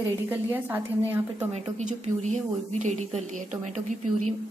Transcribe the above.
Ready कर लिया है। साथ ही हमने यहाँ पे टोमेटो की जो प्यूरी है वो भी रेडी कर ली है। टोमेटो की प्यूरी।